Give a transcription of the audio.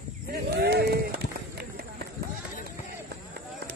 Nggih.